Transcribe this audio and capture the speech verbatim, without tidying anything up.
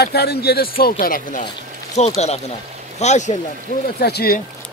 Tərtərin gedir sol tərəfinə. Sol tərəfinə. Xahiş edirəm, bunu da çəkin.